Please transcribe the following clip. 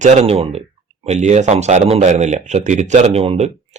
തിരിച്ചറിഞ്ഞുകൊണ്ട്, വലിയ സംസാരമൊന്നും ഉണ്ടായിരുന്നില്ല, പക്ഷെ തിരിച്ചറിഞ്ഞുകൊണ്ട്.